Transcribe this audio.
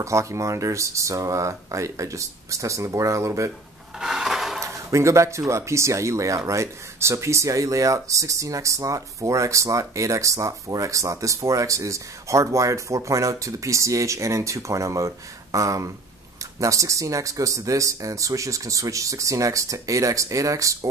Overclocking monitors, so I just was testing the board out a little bit. We can go back to PCIe layout, right? So PCIe layout, 16x slot, 4x slot, 8x slot, 4x slot. This 4x is hardwired 4.0 to the PCH and in 2.0 mode. Now 16x goes to this, and switches can switch 16x to 8x, 8x,